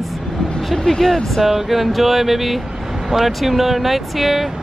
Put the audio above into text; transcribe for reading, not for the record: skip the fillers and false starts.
Should be good. So we're gonna enjoy maybe one or two more nights here.